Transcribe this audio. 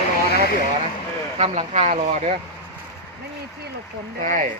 รอนะครับพี่อ๋อนะทำหลังคารอเด้อ ไม่มีที่หลบฝน ใช่